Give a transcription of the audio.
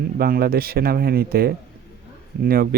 বাংলাদেশ সেনাবাহিনীতে নিয়োগ।